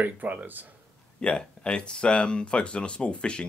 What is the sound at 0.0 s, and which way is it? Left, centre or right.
Speech, right.